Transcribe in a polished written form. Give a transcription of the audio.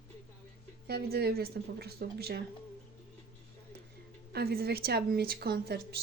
Ja, widzowie, już jestem po prostu w grze. A widzowie, chciałabym mieć koncert.